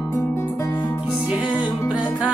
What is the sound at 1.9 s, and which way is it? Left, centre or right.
Music, centre.